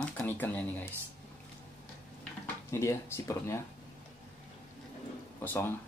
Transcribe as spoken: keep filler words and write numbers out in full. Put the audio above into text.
Makan ikannya nih guys. Ini dia si perutnya kosong.